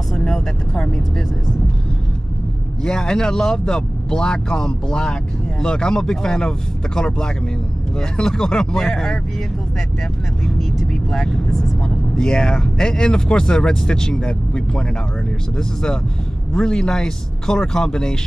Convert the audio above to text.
Also know that the car means business. Yeah, and I love the black on black. Yeah. Look, I'm a big fan of the color black. I mean, look what I'm wearing. There are vehicles that definitely need to be black, and this is one of them. Yeah, and of course the red stitching that we pointed out earlier. So this is a really nice color combination.